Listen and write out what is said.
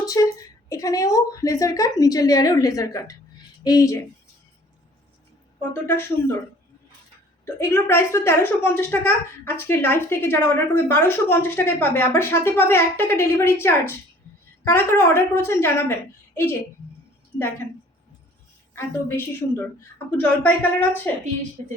হচ্ছে এখানেও লেজার কাট, নিচের লেয়ারেও লেজার কাট। এই যে কতটা সুন্দর। তো এগুলোর প্রাইস তো 1350 টাকা। আজকে লাইভ থেকে যারা অর্ডার করবে 1250 টাকায় পাবে, আবার সাথে পাবে 1 টাকা ডেলিভারি চার্জ। কারা কারা অর্ডার করেছেন জানাবেন। এই যে দেখেন এত বেশি সুন্দর। আপু জলপাই কালার আছে? 30।